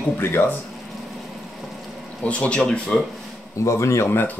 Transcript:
On coupe les gaz, on se retire du feu, on va venir mettre